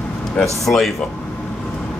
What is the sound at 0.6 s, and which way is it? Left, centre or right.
Speech, centre.